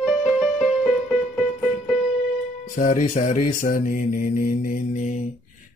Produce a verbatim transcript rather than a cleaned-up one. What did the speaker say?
Sari sari sa ni ni ni ni ni.